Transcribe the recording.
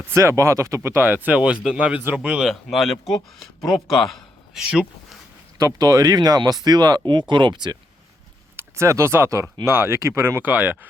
Це багато хто питає, це ось навіть зробили наліпку, пробка щуп, тобто рівня мастила у коробці. Це дозатор, на який перемикає.